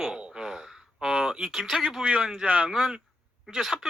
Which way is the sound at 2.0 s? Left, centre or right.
Right.